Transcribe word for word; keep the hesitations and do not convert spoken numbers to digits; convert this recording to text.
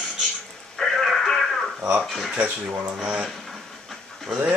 Oh, can't catch anyone on that. Where they